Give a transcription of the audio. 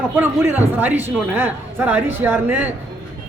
போனால் மூடிடுறாங்க சார். ஹரிஷ்னு ஒன்று சார். ஹரிஷ் யாருன்னு?